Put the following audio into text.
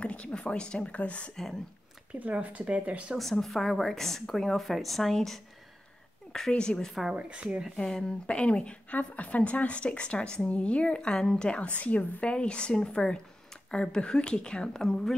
Going to keep my voice down because people are off to bed. There's still some fireworks going off outside. Crazy with fireworks here. But anyway, have a fantastic start to the new year, and I'll see you very soon for our Bahookie camp. I'm really